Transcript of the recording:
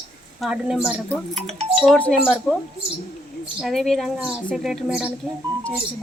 Ward నెంబర్కు, force నెంబర్కు, అదేవిధంగా సెక్రటరీ మేడానికి చేసి.